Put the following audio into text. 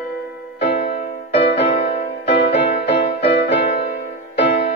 (no speech)